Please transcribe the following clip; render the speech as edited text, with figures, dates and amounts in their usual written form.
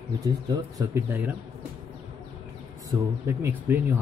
which is the circuit diagram. So let me explain you